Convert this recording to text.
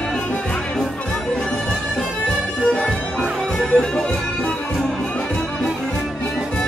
(no speech)